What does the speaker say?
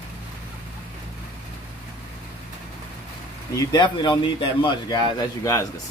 And you definitely don't need that much, guys, as you guys can see.